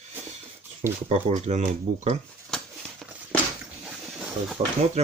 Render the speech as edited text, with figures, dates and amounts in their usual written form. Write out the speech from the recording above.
Сумка похожа для ноутбука. Давайте посмотрим.